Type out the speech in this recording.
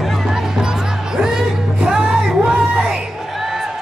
李凯威。